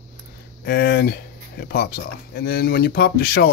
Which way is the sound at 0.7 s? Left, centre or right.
Left.